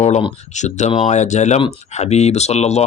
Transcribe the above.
ശുദ്ധമായ ജലം ഹബീബ് സല്ലല്ലാഹു.